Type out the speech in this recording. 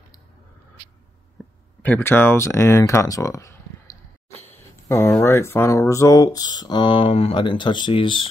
Paper towels and cotton swabs. All right, final results. I didn't touch these.